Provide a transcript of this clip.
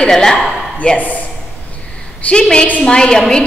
ಇರಲ್ಲ? Yes. She makes my yummy.